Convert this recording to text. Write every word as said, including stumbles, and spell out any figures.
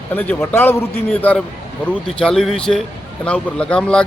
અને જે વટાળ વૃત્તિની અત્યારે પ્રવૃત્તિ ચાલી રહી છે એના ઉપર લગામ લાગે.